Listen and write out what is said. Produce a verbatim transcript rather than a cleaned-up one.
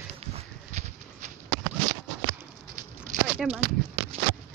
Alright, never mind.